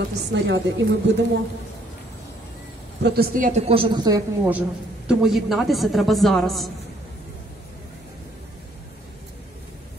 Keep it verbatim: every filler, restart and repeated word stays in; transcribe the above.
Снаряди, і ми будемо протистояти кожен, хто як може. Тому єднатися треба зараз.